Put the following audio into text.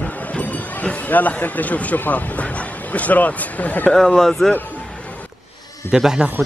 يلا حتى انت شوف شوفها قشرات. يلا سير. دابا حنا.